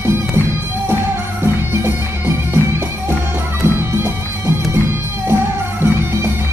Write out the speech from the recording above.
(no speech)